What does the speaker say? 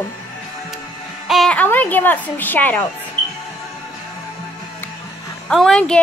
And I want to give out some shout outs. I want to give